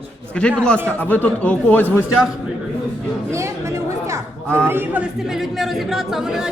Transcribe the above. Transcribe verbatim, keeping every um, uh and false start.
Скажіть, будь ласка, а ви тут у когось в гостях? Ні, ми не в гостях. Ми приїхали з цими людьми розібратися, а вони.